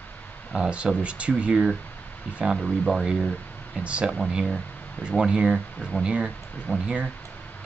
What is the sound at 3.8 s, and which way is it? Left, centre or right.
Speech, right.